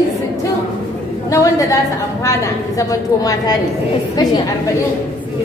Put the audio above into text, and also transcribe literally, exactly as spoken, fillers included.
Sittin na wanda za su amfana zamanto mata ne, kashi arba'in.